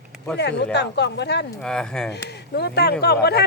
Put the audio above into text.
บ่ ที่แรกหนู ซื้อแล้ว ตั้งกล้องบ่ทัน หนูตั้งกล้องบ่ทัน